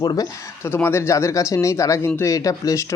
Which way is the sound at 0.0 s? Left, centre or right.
Left.